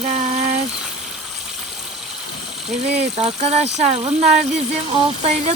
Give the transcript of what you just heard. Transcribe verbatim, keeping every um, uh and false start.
Evet arkadaşlar, bunlar bizim oltayla.